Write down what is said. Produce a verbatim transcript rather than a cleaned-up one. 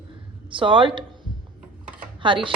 Salt, ಹರಿಶಿನ.